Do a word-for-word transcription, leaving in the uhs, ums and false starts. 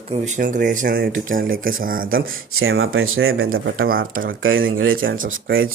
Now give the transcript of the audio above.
Vishnu creation എന്ന YouTube ചാനലിലേക്ക് സ്വാഗതം. ക്ഷേമ പെൻഷനുമായി ബന്ധപ്പെട്ട വാർത്തകൾക്കായി നിങ്ങൾ ഈ ചാനൽ സബ്സ്ക്രൈബ്.